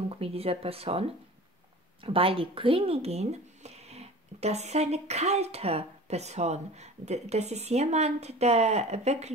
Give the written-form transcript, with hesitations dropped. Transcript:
Mit dieser Person, weil die Königin, das ist eine kalte Person. Das ist jemand, der wirklich